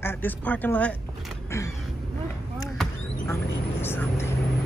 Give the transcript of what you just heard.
At this parking lot, I'm gonna need to get something.